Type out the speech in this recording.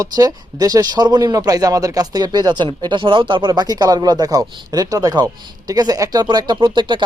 হচ্ছে দেশের সর্বনিম্ন প্রাইস আমাদের কাছ থেকে পেয়ে যাচ্ছেন। এটা সরাও, তারপরে বাকি কালারগুলো দেখাও, রেটটা দেখাও, ঠিক আছে? একটার পর একটা প্রত্যেকটা।